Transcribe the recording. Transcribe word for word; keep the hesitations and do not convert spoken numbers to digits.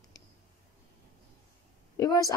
Viewers,